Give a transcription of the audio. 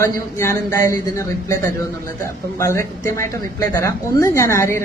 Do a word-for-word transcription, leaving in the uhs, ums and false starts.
പറഞ്ഞു ഞാൻ എന്തായാലും ഇതിന് റിപ്ലൈ തരുമെന്നുള്ളത്. അപ്പം വളരെ കൃത്യമായിട്ട് റിപ്ലൈ തരാം. ഒന്ന്, ഞാൻ ആരെയും.